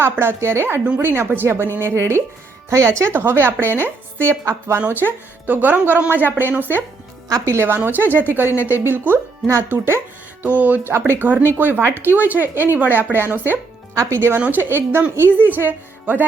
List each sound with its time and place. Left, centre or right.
0.0 s speech: right
2.6 s speech: right
3.1 s speech: right
4.9 s speech: right
10.4 s speech: right
13.9 s speech: right
14.3 s speech: right